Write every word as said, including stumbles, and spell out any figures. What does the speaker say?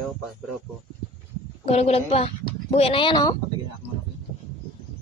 Gulag-gulag pa. Buhi na yan, oh. Patagin ako manok.